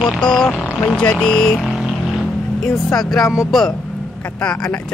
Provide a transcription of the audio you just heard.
Foto menjadi Instagramable, kata anak.